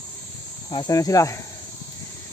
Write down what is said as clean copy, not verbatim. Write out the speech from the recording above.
Asa na sila?